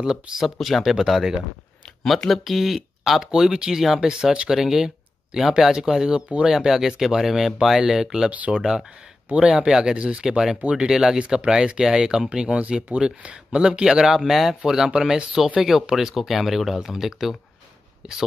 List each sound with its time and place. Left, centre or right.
0.0 s speech: centre
0.4 s speech: centre
3.3 s speech: centre
4.1 s speech: right
13.8 s speech: centre
14.9 s speech: right
15.3 s speech: centre